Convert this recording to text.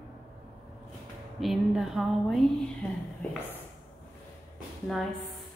In the hallway and with nice.